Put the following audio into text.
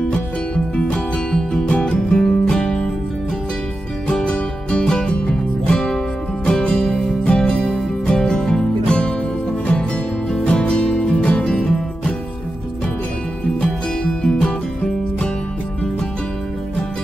(no speech)